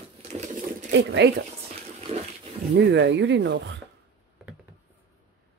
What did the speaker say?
Ik weet het. Nu jullie nog.